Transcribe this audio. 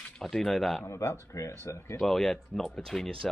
I do know that. I'm about to create a circuit. Well, yeah, not between yourself.